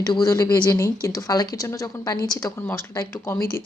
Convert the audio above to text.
ডুবো তেলে ভেজে নিই, কিন্তু ফালাকির জন্য যখন বানিয়েছি তখন মশলাটা একটু কমই দিতে।